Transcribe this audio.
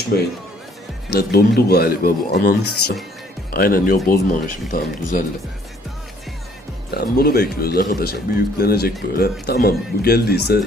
Ya dondu galiba bu ananı Aynen, yok bozmamışım, tamam düzeldi. Tamam, bunu bekliyoruz arkadaşlar. Bu yüklenecek böyle. Tamam, bu geldiyse.